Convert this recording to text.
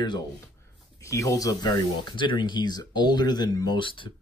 Years old. He holds up very well, considering he's older than most.